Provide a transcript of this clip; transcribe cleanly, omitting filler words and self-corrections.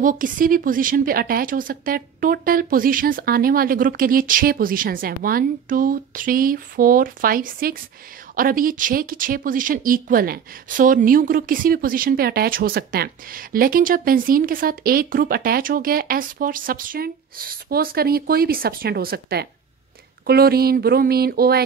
वो किसी भी पोजीशन पे अटैच हो सकता है। टोटल पोजीशंस आने वाले ग्रुप के लिए 6 पोजीशंस हैं, 1 2 3 4 5 6, और अभी ये 6 की 6 पोजीशन इक्वल हैं। So new group किसी भी पोजीशन पे अटैच हो सकता है। लेकिन जब बेंजीन के साथ एक ग्रुप अटैच हो गया S for substituent, suppose करें ये कोई भी सब्स्टिट्यूएंट हो सकता है, chlorine, bromine, OH।